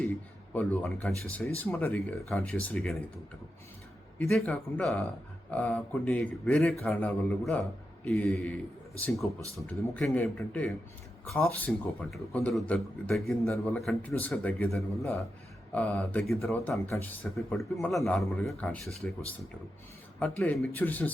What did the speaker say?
వాళ్ళు అన్కాన్షియస్ అయ్యేసి మళ్ళీ conscious regain అవుతుంటారు. ఇదే కాకుండా కొన్ని వేరే కారణాల వల్ల కూడా ఈ సింకోప్ వస్తుంటుంది. ముఖ్యంగా ఏమిటంటే కాఫ్ సింకోప్ అంటారు. కొందరు దగ్గిన దానివల్ల, కంటిన్యూస్గా దగ్గే దానివల్ల దగ్గిన తర్వాత అన్కాన్షియస్ అయిపోయి పడిపోయి మళ్ళీ నార్మల్గా కాన్షియస్ లేక వస్తుంటారు. అట్లే మిక్చురేషన్.